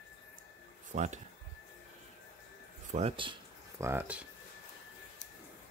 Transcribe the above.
Flat, flat, flat.